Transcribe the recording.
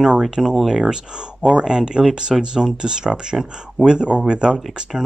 Retinal layers or and ellipsoid zone disruption with or without external.